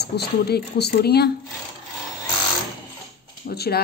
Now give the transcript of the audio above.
Costurinha. Vou tirar.